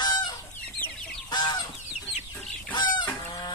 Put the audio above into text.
(no speech)